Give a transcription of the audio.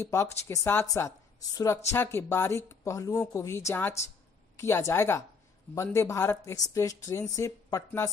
पक्ष के साथ साथ सुरक्षा के बारीक पहलुओं को भी जांच किया जाएगा। वंदे भारत एक्सप्रेस ट्रेन से पटना।